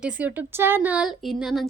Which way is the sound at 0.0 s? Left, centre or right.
Centre.